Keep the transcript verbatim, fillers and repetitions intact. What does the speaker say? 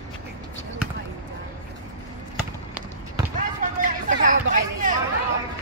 Kasama ba kayo nito?